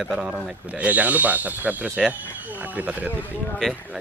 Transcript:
Orang-orang naik kuda. Ya jangan lupa subscribe terus ya, Agri Patriot TV. Oke.